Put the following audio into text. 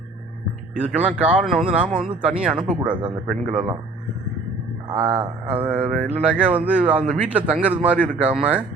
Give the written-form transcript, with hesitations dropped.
இதுக்கெல்லாம் காரணம் வந்து நாம் வந்து தனியாக அனுப்பக்கூடாது அந்த பெண்களெல்லாம். அது இல்லைனாக்கா வந்து அந்த வீட்டில் தங்குறது மாதிரி இருக்காமல்.